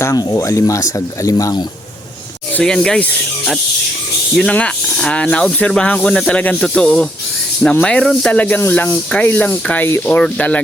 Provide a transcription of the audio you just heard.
Tang o alimasag, alimango. So yan guys, at yun na nga, naobserbahan ko na talagang totoo na mayroon talagang langkay-langkay or talagang